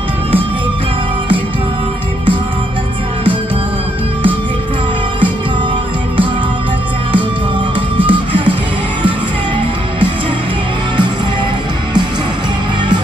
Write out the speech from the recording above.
Hey Paul, hey Paul, hey Paul, let's have a ball. Hey Paul, hey Paul, hey Paul, let's have a ball.